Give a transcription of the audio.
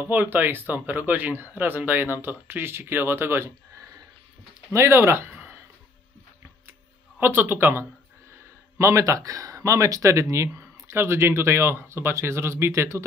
V i 100 Ah. Razem daje nam to 30 kWh. No i dobra. O co tu kaman? Mamy tak, mamy 4 dni. Każdy dzień tutaj, o, zobaczcie, jest rozbity.